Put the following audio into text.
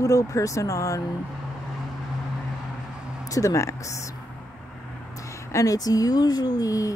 Person on to the max. And it's usually